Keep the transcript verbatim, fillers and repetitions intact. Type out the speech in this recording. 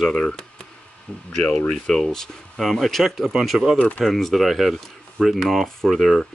Other gel refills. Um, I checked a bunch of other pens that I had written off for their